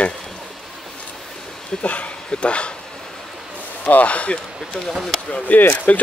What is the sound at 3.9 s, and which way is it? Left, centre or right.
Speech, left.